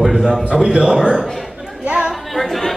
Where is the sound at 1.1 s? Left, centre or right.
Centre.